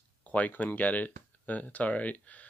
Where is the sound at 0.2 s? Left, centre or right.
Left.